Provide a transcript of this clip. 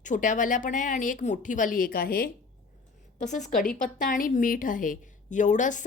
छोट्यावाल्या पण आहे आणि एक मोठीवाली एक आहे. तसंच कढीपत्ता आणि मीठ आहे. एवढं.